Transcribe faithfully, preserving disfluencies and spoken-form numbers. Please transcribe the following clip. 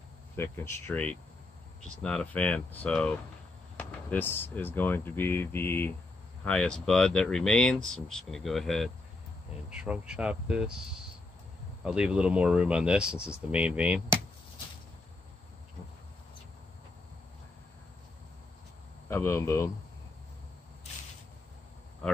Thick and straight. Just not a fan. So this is going to be the highest bud that remains. I'm just gonna go ahead and trunk chop this. I'll leave a little more room on this since it's the main vein. A boom boom. All